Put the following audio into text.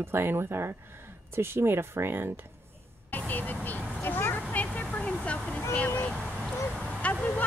Playing with her. So she made a friend. David Beach, a sugar planter for himself and his family. As we walk